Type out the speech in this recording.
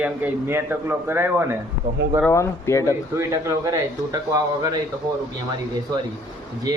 એમ કે મેં ટકલો કરાવ્યો ને તો શું કરવાનું? તે ટક તું ટકલો કરાય, તું ટકવા કરે તો 100 રૂપિયા મારી દે. સોરી, જે.